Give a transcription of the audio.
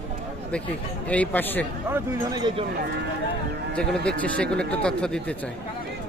দেখি এই পাশে যেগুলো দেখছি সেগুলো একটু তথ্য দিতে চাই।